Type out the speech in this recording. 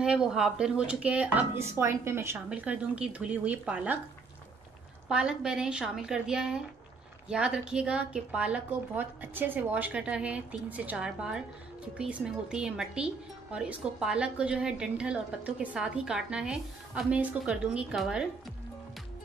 है वो half done हो चुके हैं। अब इस पॉइंट पे मैं शामिल कर दूंगी धुली हुई पालक। पालक मैंने शामिल कर दिया है। याद रखिएगा कि पालक को बहुत अच्छे से वॉश करना है 3 से 4 बार, क्योंकि इसमें होती है मट्टी, और इसको पालक को जो है डंठल और पत्तों के साथ ही काटना है। अब मैं इसको कर दूंगी कवर।